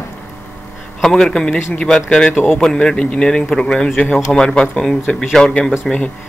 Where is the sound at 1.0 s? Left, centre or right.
Centre.